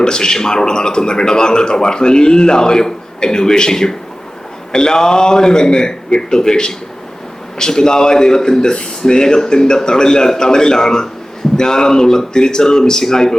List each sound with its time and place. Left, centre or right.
0.0 s a man's voice: centre